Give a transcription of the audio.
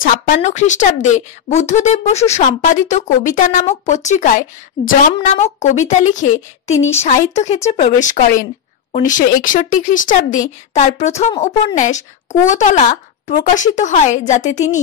1956 খ্রিস্টাব্দে বুদ্ধদেব বসু সম্পাদিত কবিতা নামক পত্রিকায় যম নামক কবিতা লিখে তিনি সাহিত্যক্ষেত্রে প্রবেশ করেন। 1961 খ্রিস্টাব্দে তার প্রথম উপন্যাস কুয়োতলা প্রকাশিত হয়, যাতে তিনি